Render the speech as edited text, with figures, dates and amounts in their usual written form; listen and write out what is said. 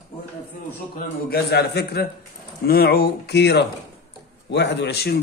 ونقفله. شكرا. والجهاز على فكرة نوعه كيرا 21.